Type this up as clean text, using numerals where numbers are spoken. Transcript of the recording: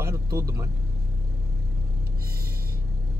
Tudo, mano.